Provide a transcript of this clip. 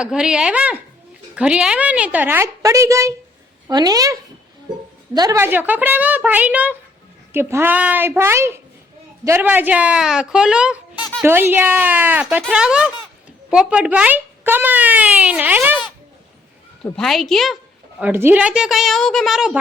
ઘરે આવ્યા. ઘરે આવ્યા ને તો રાત પડી ગઈ અને દરવાજો ખખડાવ્યો ભાઈનો કે ભાઈ, ભાઈ, દરવાજા ખોલો, ઢોલિયા પથરાવો, પોપટભાઈ કમાઈને આવ્યા. તો ભાઈ કે અડધી રાતે કઈ આવું કે મારો.